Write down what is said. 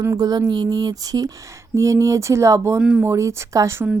গুলো নিয়ে নিয়েছি লবণ, মরিচ, কাসুন্দি।